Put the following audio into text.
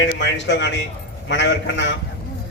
మైండ్స్లో కానీ మన ఎవరికన్నా.